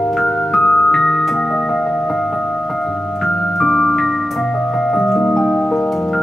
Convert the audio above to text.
(no speech)